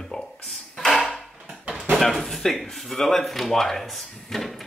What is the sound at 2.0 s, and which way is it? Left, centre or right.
Speech, centre.